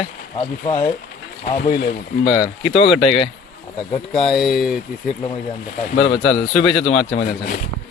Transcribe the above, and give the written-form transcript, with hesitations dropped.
हा दुसरा आहे, हा बैल आहे मोठा. बरं, किती गट आहे काय? आता गट काय ते सेटला माहिती आहे आमचं काय. बरोबर, चालेल. शुभेच्छा तुम्हाला आजच्या मैदानासाठी.